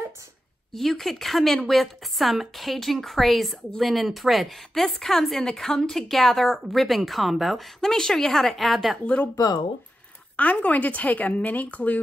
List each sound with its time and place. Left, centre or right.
0.7 s speech: centre
9.0 s a woman's voice: centre
10.3 s a woman's voice: left